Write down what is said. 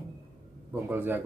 Bonggol jagung.